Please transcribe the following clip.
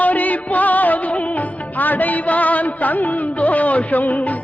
போதும் அடைவான் சந்தோஷம்.